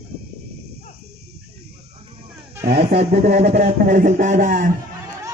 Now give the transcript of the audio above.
ಅದ್ಭುತವಾದ ಪ್ರಯತ್ನಗಳು ಇದೆ.